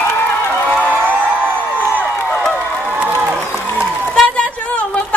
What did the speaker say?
大家觉得我们？